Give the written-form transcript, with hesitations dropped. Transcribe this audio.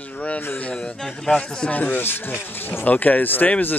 He's about the same as the stick. Okay, same as the